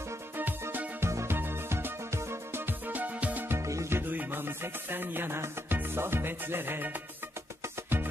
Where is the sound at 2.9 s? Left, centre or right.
Right.